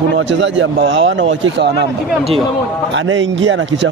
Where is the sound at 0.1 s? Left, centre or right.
Right.